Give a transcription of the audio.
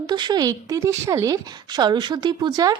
1431 সালের সরস্বতী পূজার।